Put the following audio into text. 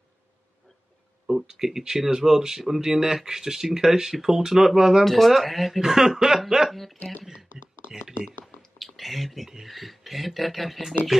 Oh, get your chin as well, just under your neck, just in case you pull tonight by a vampire. Just tap it in. Tap, tap, tap it in. Tap it in. Tap it in. Tap, tap, tap, tap it.